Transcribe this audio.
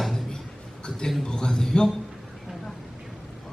않으면 그때는 뭐가 돼요?